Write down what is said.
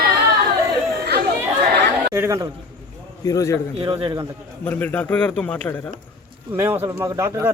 7 గంటలకి. ఈరోజు 7 గంటలు. ఈరోజు 7 గంటలకి. మరి మీరు డాక్టర్ గారితో మాట్లాడారా? మేము అసలు మాకు డాక్టర్ గారు.